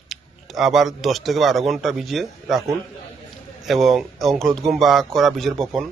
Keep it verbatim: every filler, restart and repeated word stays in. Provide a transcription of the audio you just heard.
আবার দশ থেকে বারো ঘন্টা ভিজিয়ে রাখুন এবং অঙ্কুরোদ্গম বা করা বীজের বপন।